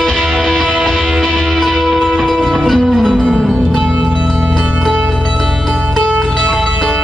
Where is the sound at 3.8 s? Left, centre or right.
Right.